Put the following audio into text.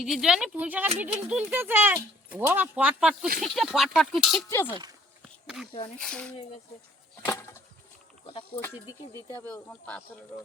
দিদির জন্য পুঁই শাকের বিটুল তুলতেছে। ও আমার পট পট করে ছিটছে, পট পট করে ছিটতেছে। অনেক হয়ে গেছে। ওটা কচির দিকে দিতে হবে, ওখান পাথরের।